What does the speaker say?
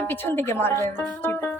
পিছন থেকে মারবে।